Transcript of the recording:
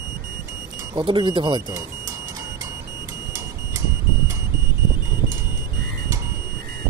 কত ডিগ্রিতে ফেলাইতে হবে?